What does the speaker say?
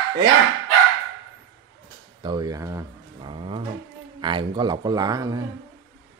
Em. Tươi ha. Đó. Ai cũng có lộc có lá đó.